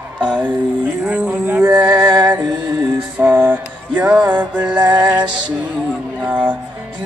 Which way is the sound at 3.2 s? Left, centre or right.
Right.